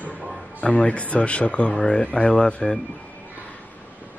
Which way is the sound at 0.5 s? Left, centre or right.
Left.